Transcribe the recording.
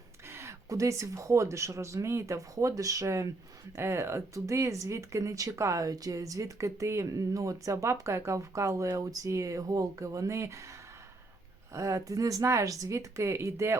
Кудись входиш, розумієте, входиш туди, звідки не чекають, звідки ти, ну, ця бабка, яка вкалує у ці голки, ти не знаєш, звідки йде.